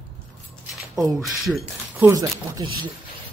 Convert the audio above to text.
Oh shit. Close that fucking shit.